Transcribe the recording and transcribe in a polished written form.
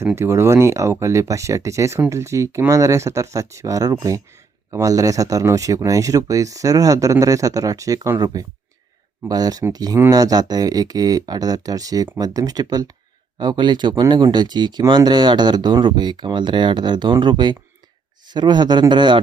समिती वडवणी, अवकाळी 548 क्विंटलची, किमान दर आहे 7,712 रुपये, कमाल दर आहे 7,979 रुपये, सर्वसाधारण दर आहे 7,851 रुपये. बाजार समिती हिंगणा, जात आहे AK 8401 मध्यम स्टेपल, अवकाळी 54 क्विंटलची, किमान दर आहे 8,002 रुपये, कमाल दर आहे 8,002 रुपये, सर्वसाधारण दर आहे.